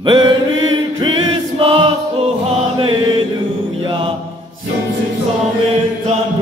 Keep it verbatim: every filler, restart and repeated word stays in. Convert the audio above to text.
Merry Christmas, oh hallelujah. Sum sim song in.